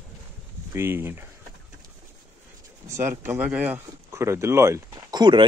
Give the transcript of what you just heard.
Viin. Särk on väga hea. Kuradi loll. Kuradi.